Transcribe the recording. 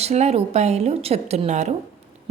లక్షల రూపాయలు చెప్తున్నారు.